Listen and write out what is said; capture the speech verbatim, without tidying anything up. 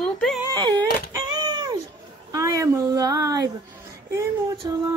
Bears! I am alive, immortal.